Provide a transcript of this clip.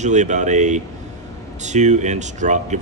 Usually about a 2-inch drop, give